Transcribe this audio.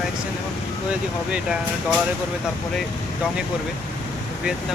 Exchange এখন কী করে যে হবে, এটা ডলারে করবে, তারপরে ডংয়ে করবে। ভিয়েতনাম।